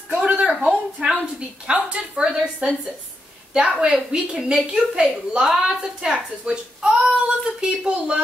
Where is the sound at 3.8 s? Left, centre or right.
Centre.